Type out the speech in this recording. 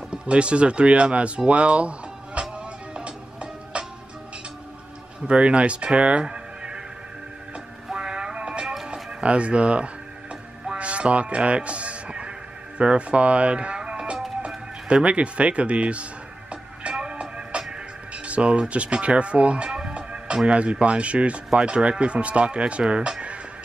Laces are 3M as well. Very nice pair. Has the StockX verified. They're making fake of these, so just be careful when you guys be buying shoes. Buy directly from StockX or